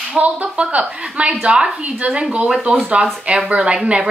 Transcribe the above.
Hold the fuck up. My dog, he doesn't go with those dogs ever. Like, never.